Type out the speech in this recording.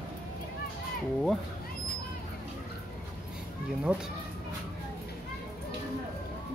О, енот.